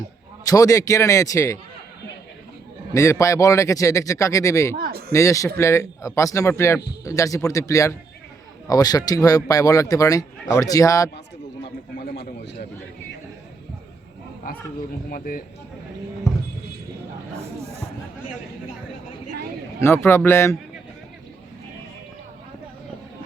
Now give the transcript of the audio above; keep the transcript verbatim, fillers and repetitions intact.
ছো দিয়ে কেড়ে নিয়েছে, নিজের পায়ে বল রেখেছে, দেখছে কাকে দেবে। নিজস্ব প্লেয়ার, পাঁচ নম্বর প্লেয়ার, জার্সি পড়তে প্লেয়ার অবশ্য ঠিকভাবে পায়ে বল রাখতে পারেনি। আবার জিহাদ। পাঁচ কেজি ওজন আপনি কমালে মাঠের মধ্যে সেরা প্লেয়ার। পাঁচ কেজি ওজন কমাতে। No problem.